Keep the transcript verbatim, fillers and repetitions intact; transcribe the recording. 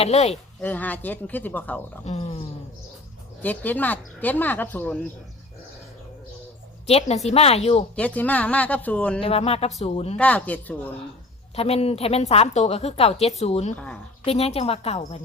เลย เออห้าเจ็ดมันคือสิบ่เข้าดอก อืม เจ็ดเจ็ดมาเจ็ดมากับศูนย์ เจ็ดนั่นสิมาอยู่ เจ็ดสิมามากับศูนย์ แต่ว่ามากับศูนย์ เก้าเจ็ดศูนย์ ถ้าแม่นถ้าแม่นสามตัวก็คือเก้าเจ็ดศูนย์ ค่ะ เป็นหยังจังว่าเก่าบัด